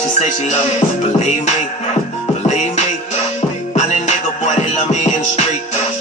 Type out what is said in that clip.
She say she love me, believe me, believe me. I'm that nigga boy, they love me in the street.